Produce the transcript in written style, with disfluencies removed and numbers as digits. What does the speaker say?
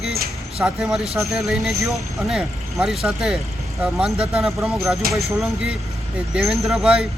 સાથે મારી સાથે લઈને ગયો અને મારી સાથે માંધાતાના પ્રમુખ રાજુભાઈ સોલંકી, દેવેન્દ્રભાઈ.